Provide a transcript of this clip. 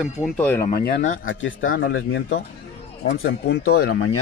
En punto de la mañana, aquí está, no les miento, 11 en punto de la mañana.